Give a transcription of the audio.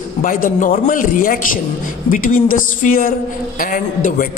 by the normal reaction between the sphere and the vector.